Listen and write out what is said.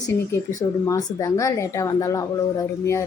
இன்றைக்கி எபிசோடு மாசு தாங்க. லேட்டாக வந்தாலும் அவ்வளோ ஒரு அருமையாக.